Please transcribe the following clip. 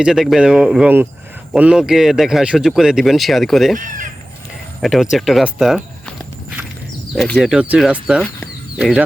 নিজে দেখবেন এবং অন্যকে দেখার সুযোগ করে দিবেন শেয়ার করে। এটা হচ্ছে একটা রাস্তা, এই যে এটা হচ্ছে রাস্তা। এই।